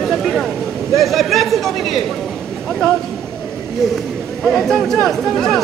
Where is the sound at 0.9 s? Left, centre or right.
Centre.